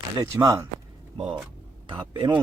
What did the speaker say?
달려있지만 뭐 다 빼놓은.